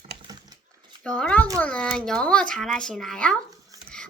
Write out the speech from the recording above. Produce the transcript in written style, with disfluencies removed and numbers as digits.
여러분은 영어 잘하시나요?